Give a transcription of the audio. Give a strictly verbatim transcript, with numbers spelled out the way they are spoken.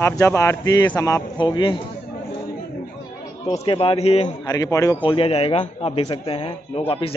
अब जब आरती समाप्त होगी तो उसके बाद ही हर की पौड़ी को खोल दिया जाएगा। आप देख सकते हैं लोग वापस।